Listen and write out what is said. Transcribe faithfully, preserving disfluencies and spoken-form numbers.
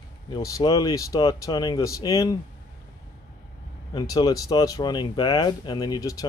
You'll slowly start turning this in until it starts running bad, and then you just turn